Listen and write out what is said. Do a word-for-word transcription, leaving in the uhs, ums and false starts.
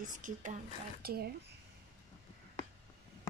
This cucumber right here.